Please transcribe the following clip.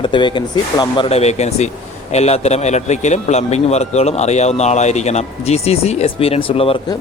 അടുത്ത vacancy പ്ലംബറുടെ vacancy. എല്ലാത്തരം ഇലക്ട്രിക്കലും plumbing വർക്കുകളും അറിയാവുന്ന ആളായിരിക്കണം. GCC experience ഉള്ളവർക്ക്.